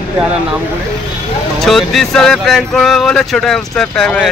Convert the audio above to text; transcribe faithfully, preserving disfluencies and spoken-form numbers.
নাম করে ছত্রিশ সালে প্র্যাঙ্ক করবে বলে ছোট হ্যামস্টার প্র্যাঙ্ক হয়ে।